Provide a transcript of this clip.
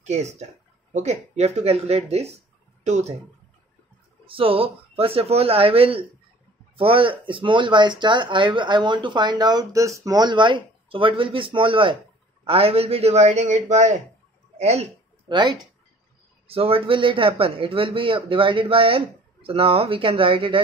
K star. Okay, you have to calculate these two things. So first of all, I will, for small y star, I want to find out the small y. So what will be small y? I will be dividing it by L, right? So what will it happen? It will be divided by L. So now we can write it as